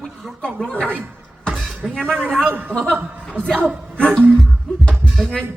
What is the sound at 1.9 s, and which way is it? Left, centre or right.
Speech, centre.